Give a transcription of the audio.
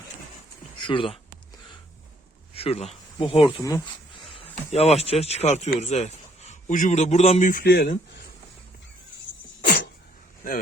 Şurada. Şurada. Bu hortumu yavaşça çıkartıyoruz. Evet. Ucu burada. Buradan bir üfleyelim. Evet.